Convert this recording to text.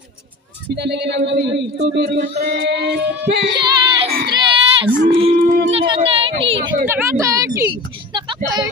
Pinalagay number 3. Tumira ng tres. Yes! Tres! Naka 30! Naka 30! Naka 30!